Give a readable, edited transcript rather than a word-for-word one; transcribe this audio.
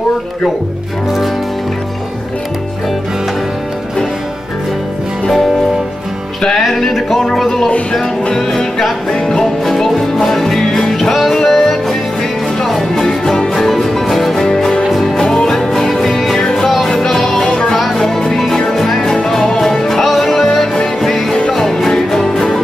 George. Standing in the corner with a low down blues, got me caught both my shoes. Honey, let me be salty dog. Oh, let me be your salty dog, or I won't be your man at all. Honey, let me be salty dog.